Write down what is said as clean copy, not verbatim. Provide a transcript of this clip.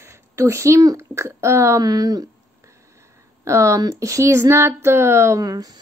To him, he is not.